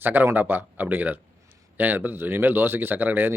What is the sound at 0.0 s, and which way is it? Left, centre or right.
Speech, right.